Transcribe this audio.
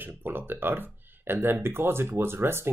Pull of the Earth. And then because it was resting